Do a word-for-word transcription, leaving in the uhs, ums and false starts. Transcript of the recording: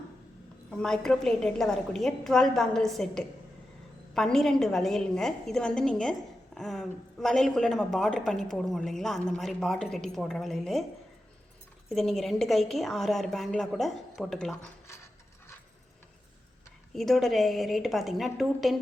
Micro பிளேட்டடில் வரக்கூடிய twelve bangle set, பன்னிரெண்டு வளையலுங்க. இது வந்து நீங்கள் வளையலுக்குள்ளே நம்ம பார்ட்ரு பண்ணி போடுவோம் இல்லைங்களா, அந்த மாதிரி பார்ட்ரு கட்டி போடுற வளையல். இதை நீங்கள் ரெண்டு கைக்கு ஆறு ஆறு பேங்கிளாக கூட போட்டுக்கலாம். இதோட ரே ரேட்டு பார்த்தீங்கன்னா டூ டென்.